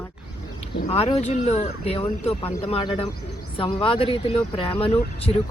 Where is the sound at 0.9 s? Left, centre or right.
Left.